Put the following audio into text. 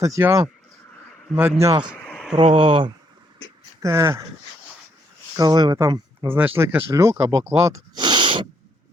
Стаття на днях про те, коли ви там знайшли кошелёк або клад.